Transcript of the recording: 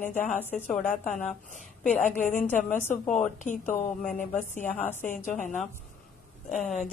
जहाँ से छोड़ा था ना, फिर अगले दिन जब मैं सुबह उठी तो मैंने बस यहाँ से जो है ना।